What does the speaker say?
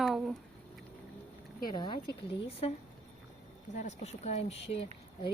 Піратик, Ліса. Зараз пошукаємо ще.